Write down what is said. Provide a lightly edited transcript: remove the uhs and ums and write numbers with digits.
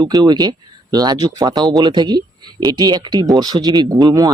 কেউ একে লাজুক পাতাও বলে থাকি। এটি একটি বর্ষজীবী গুল্ম।